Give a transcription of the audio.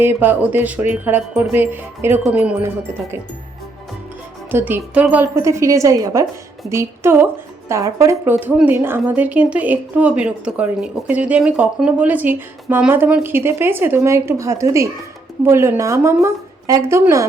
বা ওদের শরীর খারাপ করবে, এরকমই মনে হতে থাকে। তো দীপ্তর গল্পতে ফিরে যাই আবার। দীপ্ত তারপরে প্রথম দিন আমাদের কিন্তু একটুও বিরক্ত করেনি। ওকে যদি আমি কখনো বলেছি, মামা তোমার খিদে পেয়েছে, তোমায় একটু ভাতও দিই, বললো না মাম্মা একদম না।